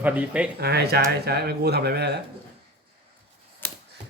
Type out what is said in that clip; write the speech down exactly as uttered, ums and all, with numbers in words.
พอดีเป๊ะ อ่ะให้ใช้ให้ใช้ไม่กูทำอะไรไม่ได้แล้ว